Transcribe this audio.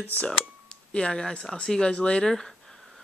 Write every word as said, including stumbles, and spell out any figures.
So, yeah, guys, I'll see you guys later.